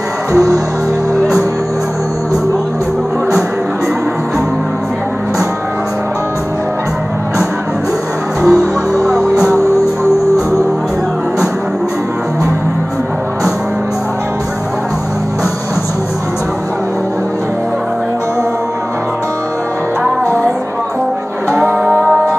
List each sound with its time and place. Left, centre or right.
8.4 s music: centre
21.5 s music: right